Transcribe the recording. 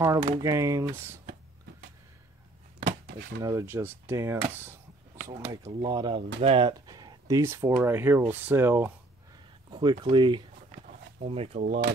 Carnival games. There's another Just Dance. So we'll make a lot out of that. These four right here will sell quickly. We'll make a lot.